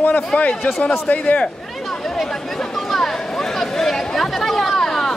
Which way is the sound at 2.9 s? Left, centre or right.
Centre.